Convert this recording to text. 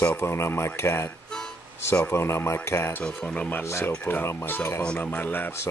Cell phone on my cat. Cell phone on my cat. Cell phone on my laptop. Cell phone on my cell phone on my lap.